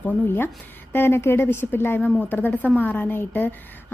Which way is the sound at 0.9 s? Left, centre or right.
Left.